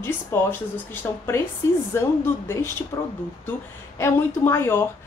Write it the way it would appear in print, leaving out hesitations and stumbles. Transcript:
Dispostos, os que estão precisando deste produto, é muito maior.